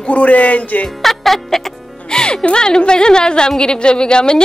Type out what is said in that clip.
Ururenge. Imana imfashe ntazambwira ibyo bigambo.